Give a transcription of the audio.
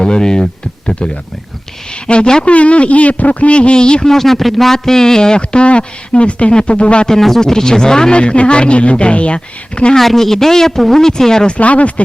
Валерії Тетерятник. Дякую. Ну і про книги, їх можна придбати, хто не встигне побувати на зустрічі з вами, в книгарні «Ідея». В книгарні «Ідея» по вулиці Ярослава.